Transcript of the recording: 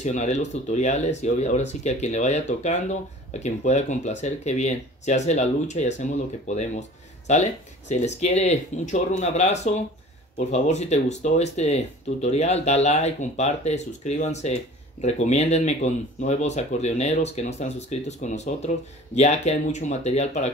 Seleccionaré los tutoriales y ahora sí que a quien le vaya tocando, a quien pueda complacer, qué bien. Se hace la lucha y hacemos lo que podemos. ¿Sale? Se les quiere un chorro, un abrazo. Por favor, si te gustó este tutorial, da like, comparte, suscríbanse, recomiéndenme con nuevos acordeoneros que no están suscritos con nosotros, ya que hay mucho material para